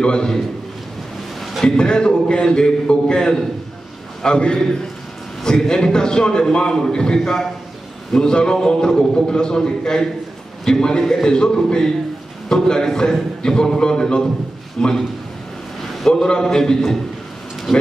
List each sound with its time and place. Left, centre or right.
0.0 s a man's voice: left
1.6 s a man's voice: left
16.1 s a man's voice: centre
17.7 s speech: centre